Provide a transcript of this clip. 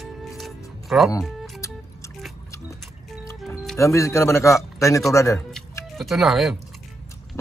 Sarap. Ilang beses ka na ba naka-try nito, brother? Ito na, ayun.